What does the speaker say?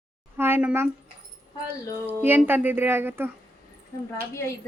Hi ma'am. Hello. ಏನು ತಂದಿದ್ರಿ ಇವತ್ತು? ನಮ್ಮ ರಾಬಿಯಾ.